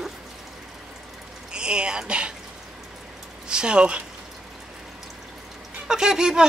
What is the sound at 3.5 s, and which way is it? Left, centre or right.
Speech, centre.